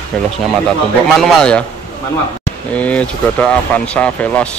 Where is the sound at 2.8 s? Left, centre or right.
Centre.